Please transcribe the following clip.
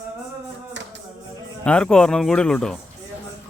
ആ ഒരു കോർണറും കൂടി ഉള്ളൂ കേട്ടോ.